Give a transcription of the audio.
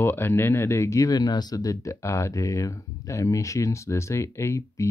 And then they given us the dimensions. They say AB.